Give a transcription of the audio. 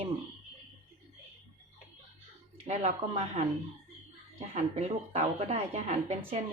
แล้วเราก็มาหั่น จะหั่นเป็นลูกเต๋าก็ได้ จะหั่นเป็นเส้น